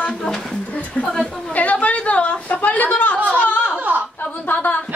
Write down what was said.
얘들아 빨리 들어와. 야 빨리 들어와. 추워. 야 문 닫아.